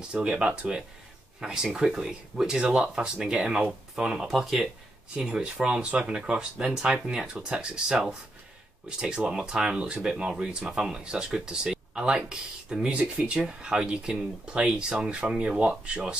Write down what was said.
Still get back to it nice and quickly, which is a lot faster than getting my phone out of my pocket, seeing who it's from, swiping across, then typing the actual text itself, which takes a lot more time and looks a bit more rude to my family, so that's good to see. I like the music feature, how you can play songs from your watch or